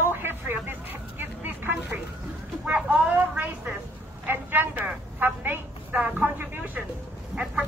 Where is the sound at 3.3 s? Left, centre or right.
Right.